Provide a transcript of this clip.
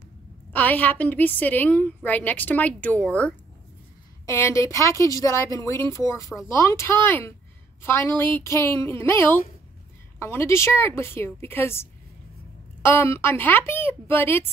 I happen to be sitting right next to my door, and a package that I've been waiting for for a long time finally came in the mail. I wanted to share it with you because, I'm happy, but it's